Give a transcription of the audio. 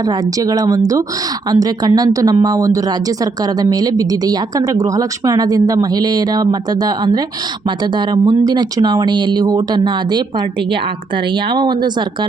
ರಾಜ್ಯಗಳ ಒಂದು ಅಂದರೆ ಕಣ್ಣಂತೂ ನಮ್ಮ ಒಂದು ರಾಜ್ಯ ಸರ್ಕಾರದ ಮೇಲೆ ಬಿದ್ದಿದೆ. ಯಾಕಂದರೆ ಗೃಹಲಕ್ಷ್ಮಿ ಹಣದಿಂದ ಮಹಿಳೆಯರ ಅಂದರೆ ಮತದಾರ ಮುಂದಿನ ಚುನಾವಣೆಯಲ್ಲಿ ಓಟನ್ನು ಅದೇ ಪಾರ್ಟಿಗೆ ಹಾಕ್ತಾರೆ. ಯಾವ ಒಂದು ಸರ್ಕಾರ.